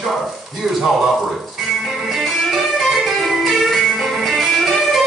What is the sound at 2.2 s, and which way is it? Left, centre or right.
Music, centre.